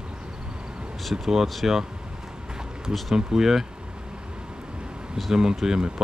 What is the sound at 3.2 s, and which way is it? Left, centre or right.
Speech, centre.